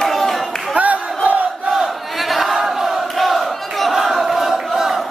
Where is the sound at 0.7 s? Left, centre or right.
Right.